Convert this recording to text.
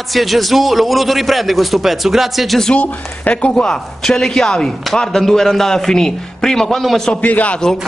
Grazie Gesù, l'ho voluto riprendere questo pezzo. Grazie Gesù, ecco qua, c'è le chiavi. Guarda dove era andato a finire. Prima quando mi sono piegato.